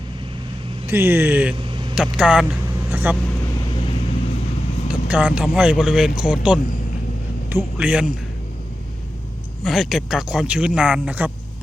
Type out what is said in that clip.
ที่ จัดการนะครับ จัดการทำให้บริเวณโคนต้น ทุเรียน ไม่ให้เก็บกักความชื้นนานนะครับ